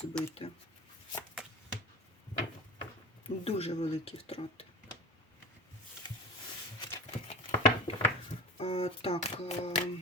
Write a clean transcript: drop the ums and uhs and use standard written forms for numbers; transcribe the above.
Збите. Дуже великі втрати. Так.